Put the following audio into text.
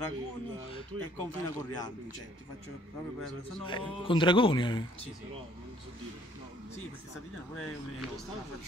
Dragoni e confina con Rialto, cioè ti faccio proprio per... Sono... Con Dragoni? Sì. Sì, perché Savigliano pure è enorme.